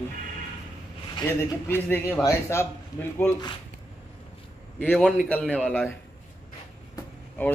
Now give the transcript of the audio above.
ये देखिए पीस देखिए भाई साहब, बिल्कुल A1 निकलने वाला है। और।